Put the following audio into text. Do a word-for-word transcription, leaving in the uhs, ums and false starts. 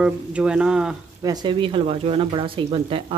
जो है ना वैसे भी हलवा जो है ना बड़ा सही बनता है।